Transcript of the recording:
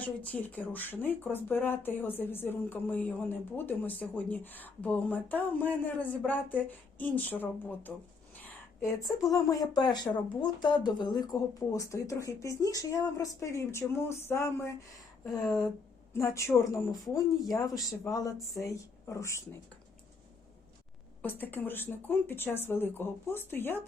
Тільки рушник, розбирати його за візерунком ми його не будемо сьогодні, бо мета в мене розібрати іншу роботу. Це була моя перша робота до Великого посту. І трохи пізніше я вам розповім, чому саме на чорному фоні я вишивала цей рушник. Ось таким рушником під час Великого посту я